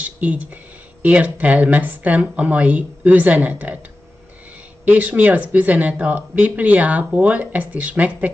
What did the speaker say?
Így értelmeztem a mai üzenetet. És mi az üzenet a Bibliából, ezt is megtekintem.